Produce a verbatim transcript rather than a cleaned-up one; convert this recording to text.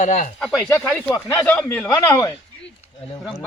આ પૈસા ખાલી શોખના છે, આમ મેલવાના હોય.